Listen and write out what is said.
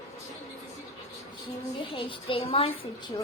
Şimdi HDMI seçiyorum.